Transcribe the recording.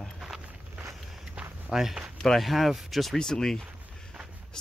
But I have just recently